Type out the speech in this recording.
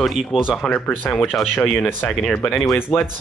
Equals 100%, which I'll show you in a second here. But anyways, let's